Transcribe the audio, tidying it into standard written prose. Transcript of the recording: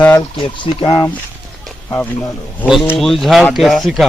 ঝাল, ক্যাপসিকাম, আপনার হলুদ, সুই ঝাল, আদা। ক্যাপসিকাম।